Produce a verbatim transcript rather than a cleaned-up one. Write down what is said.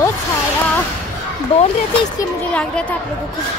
बहुत सारा बोल रहे थे, इसलिए मुझे लग रहा था आप लोगों को।